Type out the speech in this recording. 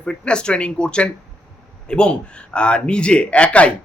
Fitness training করছেন এবং নিজে একাই।